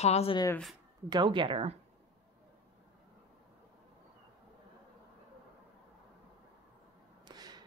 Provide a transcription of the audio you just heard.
Positive go-getter.